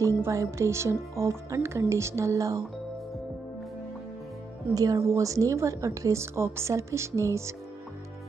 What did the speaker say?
Vibration of unconditional love. There was never a trace of selfishness.